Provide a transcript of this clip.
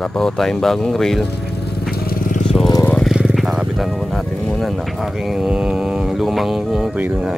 Wala pa ho tayong bagong reel. So, kakabitan ho natin muna ng aking lumang reel na.